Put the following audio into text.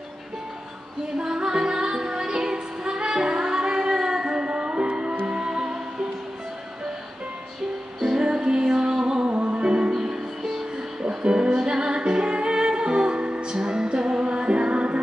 今あなたに伝えられるだろう。不器用な僕だけどちゃんとあなた。